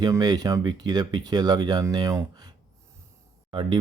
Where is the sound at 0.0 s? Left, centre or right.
Centre.